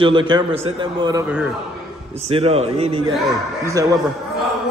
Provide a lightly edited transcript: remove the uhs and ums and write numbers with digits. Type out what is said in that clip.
Your little camera, set that mud over here. Sit up. You ain't even got. Hey, you said what, bro?